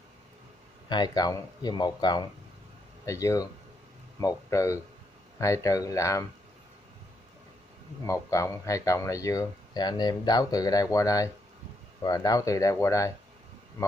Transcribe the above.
2 cộng với 1 cộng là dương, 1 trừ 2 trừ là âm, 1 cộng 2 cộng là dương. Thì anh em đáo từ đây qua đây và đáo từ đây qua đây.